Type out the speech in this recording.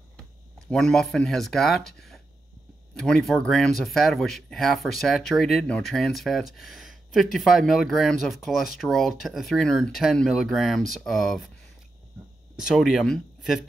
One muffin has got 24 grams of fat, of which half are saturated, no trans fats, 55 milligrams of cholesterol, 310 milligrams of sodium,